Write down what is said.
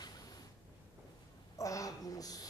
Ah, монысы.